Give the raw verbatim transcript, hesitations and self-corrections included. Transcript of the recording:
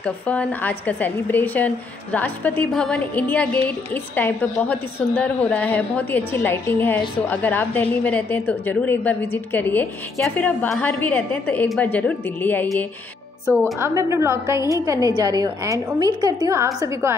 का फन, आज का celebration. Rashtrapati Bhavan, India gate इस टाइम पर बहुत ही सुंदर हो रहा है, बहुत ही अच्छी लाइटिंग है। सो अगर आप दिल्ली में रहते हैं तो ज़रूर एक बार विजिट करिए, या फिर आप बाहर भी रहते हैं तो एक बार ज़रूर दिल्ली आइए। सो, अब मैं अपने ब्लॉग का यहीं करने जा रही हूँ एंड उम्मीद करती हूँ आप सभी को।